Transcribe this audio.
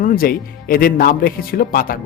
অনুযায়ী এদের নাম রেখেছিল পাতাগোনিয়া।